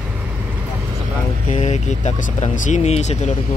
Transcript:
Oke, kita ke seberang sini sedulurku.